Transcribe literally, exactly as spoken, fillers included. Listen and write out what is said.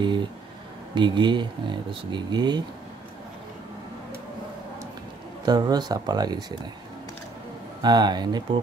Gigi, ini tusuk gigi. Terus apa lagi sini? Nah, ini.